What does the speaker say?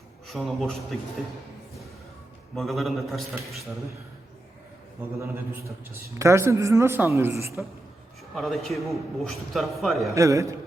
Şu an o boşlukta gitti. Bagalarını da ters takmışlardı. Bagalarını da düz takacağız şimdi. Tersini düzünü nasıl anlıyoruz usta? Şu aradaki bu boşluk tarafı var ya. Evet.